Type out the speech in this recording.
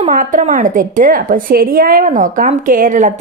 മാത്രമാണ് തെറ്റ്. അപ്പൊ ശരിയായവ നോക്കാം. കേരളത്തിൽ.